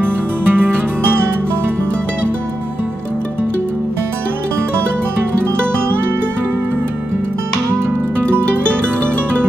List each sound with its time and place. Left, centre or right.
0.0 s music: right